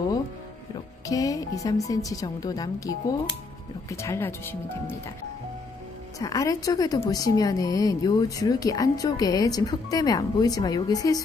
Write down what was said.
이렇게 2, 3cm 정도 남기고 이렇게 잘라주시면 됩니다. 자, 아래쪽에도 보시면은 요 줄기 안쪽에 지금 흙 때문에 안 보이지만 여기.